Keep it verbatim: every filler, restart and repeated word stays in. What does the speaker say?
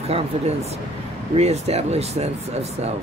Confidence, reestablish sense of self.